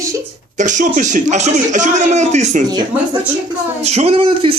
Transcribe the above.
Так що пишіть? А що ви на мене тиснете? Ми почекаємо. Що ви на мене тиснете?